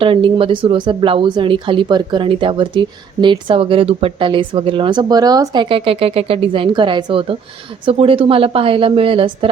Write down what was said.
ट्रेंडिंगमध्ये सुरू असतात, ब्लाऊज आणि खाली परकर आणि त्यावरती नेटचा वगैरे दुपट्टा, लेस वगैरे लावून असं बरंच काय काय काय काय काय काय डिझाईन करायचं होतं. सो पुढे तुम्हाला पाहायला मिळेलच. तर.